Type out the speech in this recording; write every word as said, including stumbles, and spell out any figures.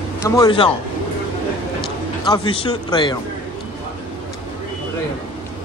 നമുക്ക് ഒരു ദിവസം ആ ഫിഷ് ട്രൈ ചെയ്യണം.